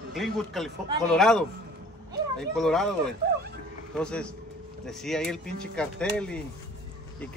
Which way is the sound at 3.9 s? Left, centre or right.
Centre.